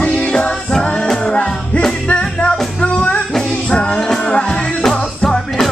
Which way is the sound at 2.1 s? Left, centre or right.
Left.